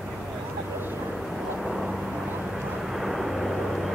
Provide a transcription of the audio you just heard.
(no speech)